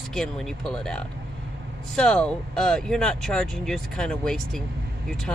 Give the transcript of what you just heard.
Skin when you pull it out. So you're not charging, you're just kind of wasting your time.